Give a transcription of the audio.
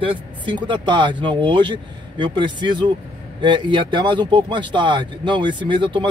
Até 5 da tarde. Não, hoje eu preciso ir até mais um pouco mais tarde. Não, esse mês eu estou mais